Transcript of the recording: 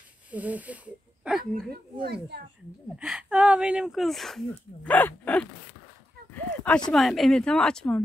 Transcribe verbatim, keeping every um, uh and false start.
Orayı çok büyüdü, yiyemiyorsun şimdi, değil mi? Aa, benim kız. Yiyorsun ama. Açma Emir, tamam açma.